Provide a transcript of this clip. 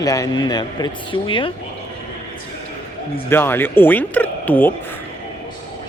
Не працює. Далі. О, Інтертоп.